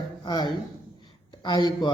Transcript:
I equal.